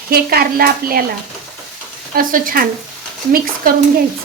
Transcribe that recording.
हे कारलं आपल्याला असं छान मिक्स करून घ्यायचं.